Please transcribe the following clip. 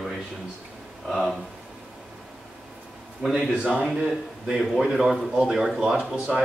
When they designed it, they avoided all the archaeological sites.